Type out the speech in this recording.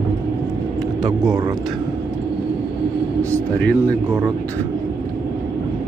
Это город. Старинный город.